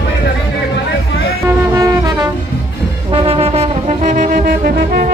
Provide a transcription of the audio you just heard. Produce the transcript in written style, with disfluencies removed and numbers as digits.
La gente de Palermo.